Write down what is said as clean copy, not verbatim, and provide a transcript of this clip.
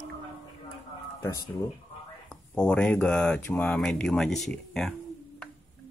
Tes dulu. Powernya juga cuma medium aja sih ya.